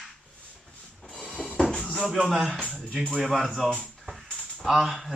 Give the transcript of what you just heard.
Zrobione, dziękuję bardzo. A